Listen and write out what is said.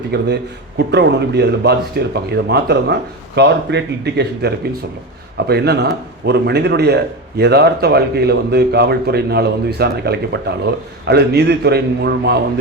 கிறது, குற்ற உணர்வு, இப்படி அதில் பாதிச்சுட்டே இருப்பாங்க. இதை மாத்திரம் தான் கார்ப்பரேட் லிட்டிகேஷன் தெரப்பின்னு சொல்லுவோம். அப்போ என்னென்னா, ஒரு மனிதனுடைய யதார்த்த வாழ்க்கையில் வந்து காவல்துறையினால் வந்து விசாரணை கலைக்கப்பட்டாலோ அல்லது நீதித்துறையின் மூலமாக வந்து